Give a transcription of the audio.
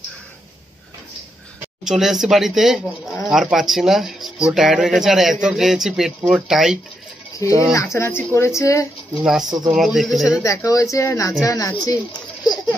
চলে এসেছি বাড়িতে, আর পাচ্ছি না, পুরো টায়ার্ড হয়ে গেছে। আর এত খেয়েছি পেট পুরো টাইট। নাচানাচি করেছে, নাচ তো তোমার দেখলে দেখা হয়েছে, নাচানাচি।